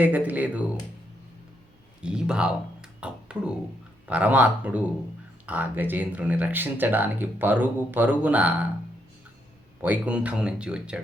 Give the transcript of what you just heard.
గతి లేదు. ఈ భావం. అప్పుడు పరమాత్ముడు ఆ గజేంద్రుని రక్షించడానికి పరుగు పరుగున వైకుంఠం నుంచి వచ్చాడు.